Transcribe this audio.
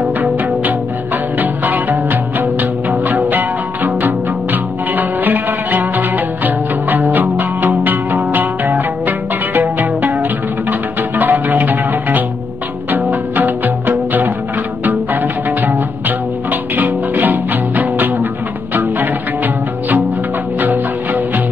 (no speech)